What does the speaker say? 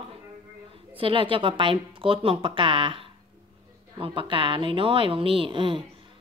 เสร็จแล้วเจ้าก็ไปกดหม่องปากกา หม่องปากกาน้อยๆ หม่องนี้ เออ